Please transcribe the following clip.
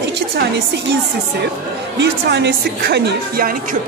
İki tanesi insisif, bir tanesi kanif yani köpek.